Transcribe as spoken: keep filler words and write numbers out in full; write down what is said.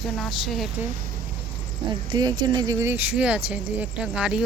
একজন আসছে হেঁটে, আর দুই একজন এদিক ওদিক শুয়ে আছে, দুই একটা গাড়িও।